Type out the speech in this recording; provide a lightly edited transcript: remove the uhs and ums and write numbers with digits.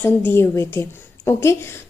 दिए हुए थे। ओके।